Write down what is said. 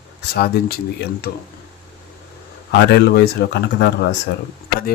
సాధించింది ఎంతో. 6 ఏళ్ల వయసులో కనకధార రాశారు. 10.